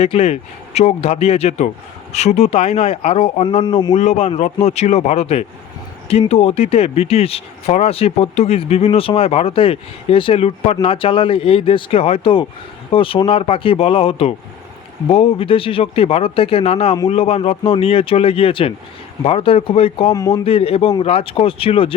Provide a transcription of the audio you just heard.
দেখলে চোখ ধাঁধিয়ে যেত। শুধু তাই নয়, আরও অন্যান্য মূল্যবান রত্ন ছিল ভারতে। কিন্তু অতীতে ব্রিটিশ, ফরাসি, পর্তুগিজ বিভিন্ন সময় ভারতে এসে লুটপাট না চালালে এই দেশকে হয়তো সোনার পাখি বলা হতো। বহু বিদেশি শক্তি ভারত থেকে নানা মূল্যবান রত্ন নিয়ে চলে গিয়েছেন। ভারতের খুবই কম মন্দির এবং রাজকোষ ছিল।